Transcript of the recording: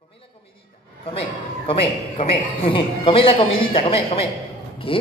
Comé, comé, comé. Comé la comidita, comé, comé. ¿Qué?